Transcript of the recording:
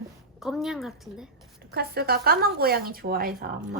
껌냥 같은데? 루카스가 까만 고양이 좋아해서 엄마.